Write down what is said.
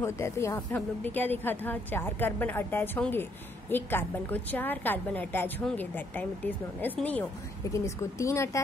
होता है। तो यहाँ पे हम लोग ने क्या देखा था, चार कार्बन अटैच होंगे, एक कार्बन को चार कार्बन अटैच होंगे, that time it is known as neo. लेकिन इसको तीन अटैच।